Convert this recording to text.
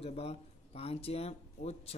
ଜବାବ 5 ଏମ୍ ଓ।